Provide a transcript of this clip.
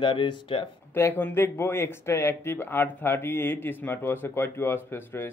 The wrist strap. তো এখন দেখবো extra active R38 smart ওয়াচে কয়টি ওয়াচ ফেস রয়েছে।